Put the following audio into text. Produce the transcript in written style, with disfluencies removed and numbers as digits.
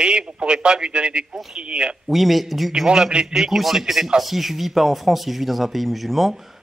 Vous ne pourrez pas lui donner des coups qui, Oui, mais qui vont la blesser, du coup, qui vont laisser des traces. Si je vis pas en France, si je vis dans un pays musulman,